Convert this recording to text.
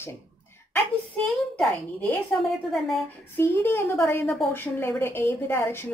At the same time, ഇതേ സമയത്ത് തന്നെ CD എന്ന് പറയുന്ന പോർഷനിൽ എവിടെ, ഏത് ഡയറക്ഷനിൽ?